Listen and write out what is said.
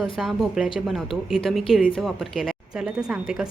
सहसा भोपळ्याचे बनवतो, इथं मी केळीचा वापर केला आहे. चला तर सांगते कसं.